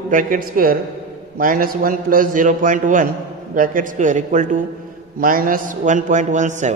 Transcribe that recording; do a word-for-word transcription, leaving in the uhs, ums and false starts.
Bracket square minus one plus zero point one bracket square equal to minus one point one seven.